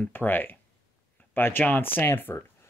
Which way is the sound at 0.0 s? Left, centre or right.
Left.